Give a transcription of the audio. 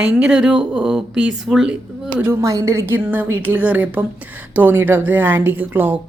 ഭയങ്കര ഒരു പീസ്ഫുൾ ഒരു മൈൻഡ് എനിക്ക് ഇന്ന് വീട്ടിൽ കയറിയപ്പം തോന്നിയിട്ട്. അത് ആൻറ്റിക്ക് ക്ലോക്ക്.